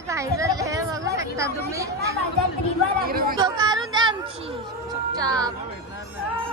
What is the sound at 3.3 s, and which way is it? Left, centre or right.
Speech, centre.